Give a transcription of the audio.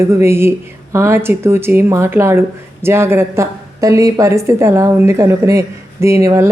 వెయ్యి. ఆచితూచి మాట్లాడు. జాగ్రత్త. తల్లి పరిస్థితి అలా ఉంది కనుకనే దీనివల్ల.